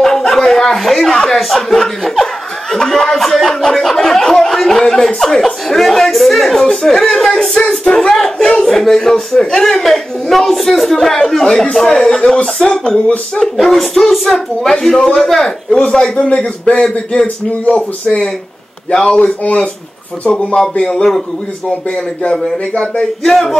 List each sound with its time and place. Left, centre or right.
0.3 s speech: centre
3.1 s a child's voice: centre
15.8 s a man's voice: left
17.7 s speech: left
18.9 s a man's voice: left
20.6 s speech: centre
23.2 s speech: centre